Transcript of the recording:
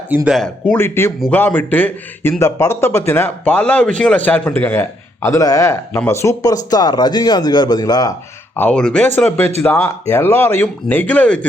இந்த கூலி டீம் முகாமிட்டு இந்த படத்தை பற்றின பல விஷயங்களை ஷேர் பண்ணிருக்காங்க. அதில் நம்ம சூப்பர் ஸ்டார் ரஜினிகாந்த் இருக்கார் பார்த்தீங்களா, அவர் பேசுகிற பேச்சு தான் எல்லாரையும் நெகிழ வைத்து.